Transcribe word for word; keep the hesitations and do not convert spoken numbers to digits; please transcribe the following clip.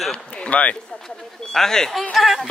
Vai. Ah,